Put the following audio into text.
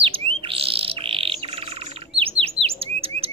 (no speech)